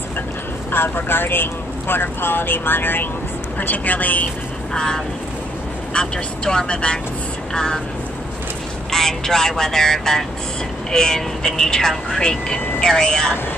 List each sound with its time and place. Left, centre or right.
0.7 s a woman's voice: left
4.7 s speech: centre
8.9 s speech: centre